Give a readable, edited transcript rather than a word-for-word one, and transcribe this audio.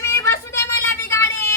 बसू दे मला बी गाडी.